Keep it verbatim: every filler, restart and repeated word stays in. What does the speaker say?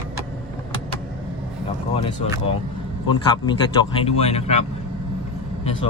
แล้วก็ในส่วนของคนขับมีกระจกให้ด้วยนะครับ ในส่วน